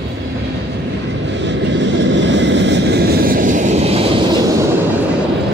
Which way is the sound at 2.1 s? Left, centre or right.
Right.